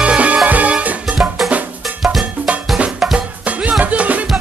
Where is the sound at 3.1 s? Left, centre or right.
Right.